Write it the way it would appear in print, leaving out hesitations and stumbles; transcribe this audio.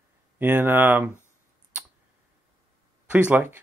And please like,